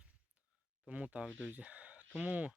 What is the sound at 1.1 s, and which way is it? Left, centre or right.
Speech, right.